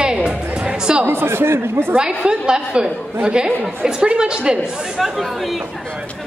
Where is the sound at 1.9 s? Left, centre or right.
Centre.